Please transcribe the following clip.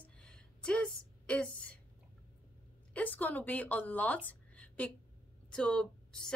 This is, it's going to be a lot to.